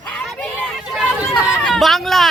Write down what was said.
Bangla.